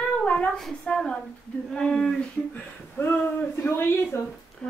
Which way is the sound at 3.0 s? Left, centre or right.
Left.